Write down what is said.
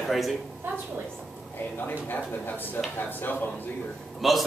Crazy? That's really sad. And not even half of them have cell phones either. Most